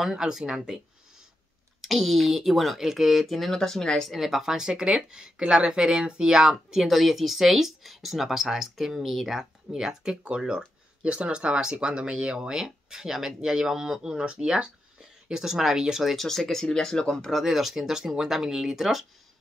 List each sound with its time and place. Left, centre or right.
0.0 s speech: centre
1.8 s speech: centre
4.1 s speech: centre
6.9 s speech: centre
10.2 s speech: right
16.2 s speech: centre
17.3 s speech: centre